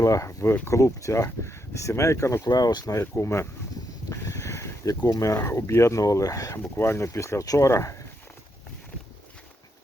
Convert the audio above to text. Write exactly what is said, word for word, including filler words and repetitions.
В клуб ця сімейка нуклеусна, яку ми, яку ми об'єднували буквально після вчора.